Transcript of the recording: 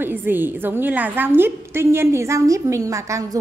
Bị rỉ giống như là dao nhíp. Tuy nhiên thì dao nhíp mình mà càng dùng.